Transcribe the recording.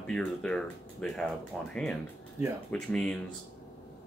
Beer that they have on hand. Yeah. Which means